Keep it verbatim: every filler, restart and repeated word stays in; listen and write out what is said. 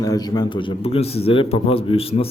Ercüment Hoca. Bugün sizlere papaz büyüsü nasıl